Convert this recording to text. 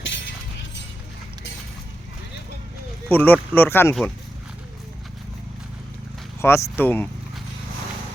พุ่นรถคันพุ่น คอสตูม